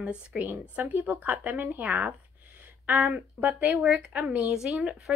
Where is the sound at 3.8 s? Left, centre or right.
Centre.